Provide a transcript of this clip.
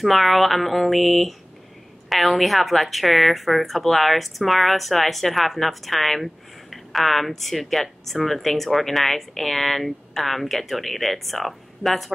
Tomorrow I only have lecture for a couple hours tomorrow, so I should have enough time to get some of the things organized and get donated. So that's what